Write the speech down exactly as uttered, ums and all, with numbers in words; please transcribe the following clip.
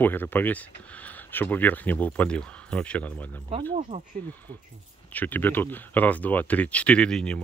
Фогеры повесь, чтобы верхний был полив. Вообще нормально будет. Да можно вообще легко. Что тебе тут раз, два, три, четыре линии.